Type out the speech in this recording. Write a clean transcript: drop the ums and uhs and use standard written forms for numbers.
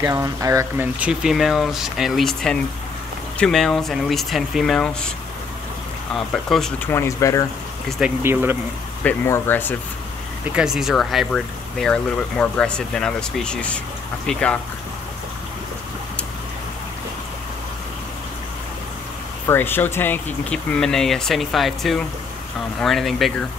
Gallon, I recommend 2 females and at least 10, 2 males and at least 10 females. But closer to 20 is better because they can be a little bit more aggressive. Because these are a hybrid, they are a little bit more aggressive than other species of peacock. For a show tank, you can keep them in a 75-2 or anything bigger.